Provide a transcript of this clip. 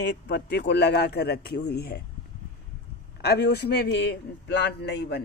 एक पत्ते को लगा कर रखी हुई है, अभी उसमें भी प्लांट नहीं बने।